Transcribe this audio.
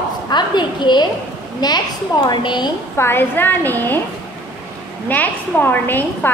अब देखिए, next morning Faiza ने, नेक्स्ट मॉर्निंग।